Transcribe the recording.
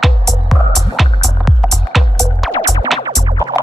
(no speech)